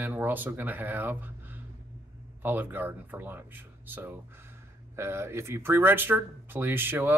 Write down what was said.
And we're also going to have Olive Garden for lunch. So if you pre-registered, please show up.